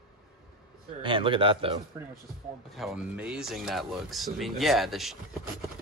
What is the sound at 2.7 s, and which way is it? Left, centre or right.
Speech, centre.